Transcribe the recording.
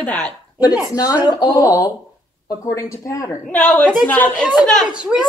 That. But it's not at all according to pattern. No, it's not. It's not. It's real.